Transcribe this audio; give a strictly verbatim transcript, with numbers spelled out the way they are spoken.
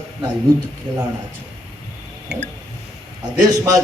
ના યુદ્ધ ખેલાણા છે. આ દેશમાં.